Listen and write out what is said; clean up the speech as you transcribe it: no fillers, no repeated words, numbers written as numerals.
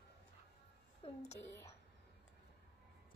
D.